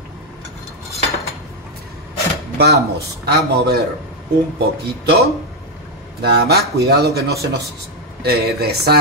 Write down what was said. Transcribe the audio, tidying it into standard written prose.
Vamos a mover un poquito. Nada más, cuidado que no se nos desarme.